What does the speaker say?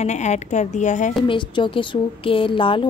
मैंने ऐड कर दिया है। मिर्च जो कि सूख के लाल।